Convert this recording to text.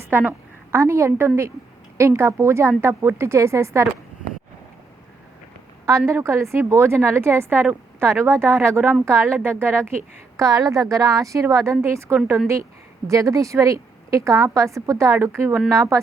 చేస్తాను అని అంటుంది. ఇంకా పూజ అంతా పూర్తి చేసేస్తారు. అందరూ కలిసి భోజనాలు చేస్తారు. తరువాత రఘురాం కాళ్ళ దగ్గర ఆశీర్వాదం తీసుకుంటుంది జగదీశ్వరి. ఇక పసుపు తాడుకి ఉన్న.